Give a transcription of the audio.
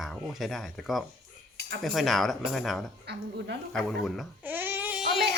าวโอ้ใช้ได้ แต่ก็ไม่ค่อยหนาวแล้วไม่ค่อยหนาวแล้ว อ่ะอุ่นๆเนาะลูก อาอุ่นๆเนาะ อ๋อไม่